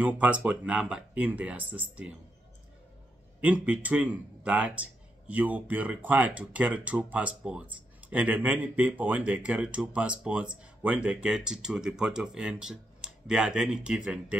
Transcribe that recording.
New passport number in their system. In between that, you will be required to carry two passports. And many people, when they carry two passports, when they get to the port of entry, they are then given.